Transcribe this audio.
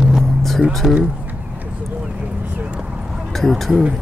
2-2. 2-2.